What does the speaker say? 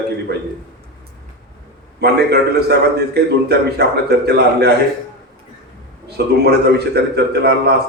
केली पाहिजे. माननीय कर्डिले साहेबांनी काही दोन चार विषय आपल्या चर्चेला आणले आहे. सदुंबराचा विषय त्यांनी चर्चेला आणला.